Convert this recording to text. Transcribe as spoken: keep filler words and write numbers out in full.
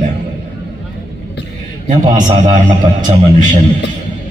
ഞാൻ സാധാരണ പച്ച മനുഷ്യൻ.